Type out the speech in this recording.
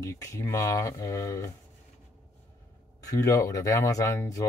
Die Klima kühler oder wärmer sein soll.